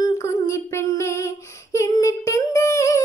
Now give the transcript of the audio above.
കുഞ്ഞിപ്പെണ്ണെ, എന്നിട്ടെന്തേ?